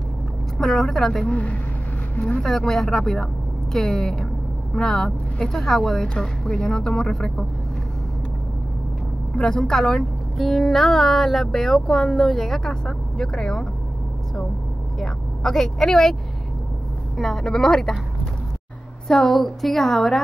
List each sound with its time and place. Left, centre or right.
0.6 s speech: centre
1.1 s speech: left
2.4 s speech: centre
5.8 s speech: left
9.4 s speech: centre
15.0 s speech: centre
17.2 s speech: centre
19.0 s speech: centre